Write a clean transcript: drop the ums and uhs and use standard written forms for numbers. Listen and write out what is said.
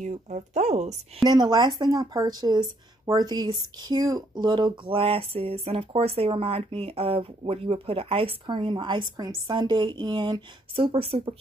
Of those. And then the last thing I purchased were these cute little glasses, and of course they remind me of what you would put an ice cream sundae in. Super, super